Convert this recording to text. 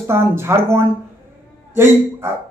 ঝাড়খণ্ড, এই।